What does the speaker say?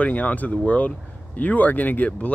Putting out into the world, you are going to get blessed.